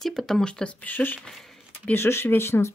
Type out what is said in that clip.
Потому что спешишь, бежишь вечно.